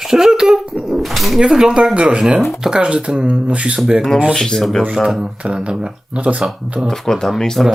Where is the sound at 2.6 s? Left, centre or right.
Centre.